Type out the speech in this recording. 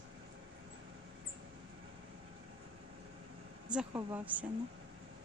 Заховався, ну.